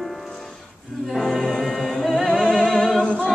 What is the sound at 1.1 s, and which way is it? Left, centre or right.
A capella, centre.